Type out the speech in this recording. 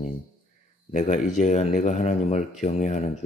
내가 이제야 내가 하나님을 경외하는 줄.